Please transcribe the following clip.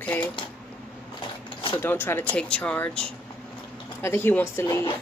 Okay? So don't try to take charge. I think he wants to leave.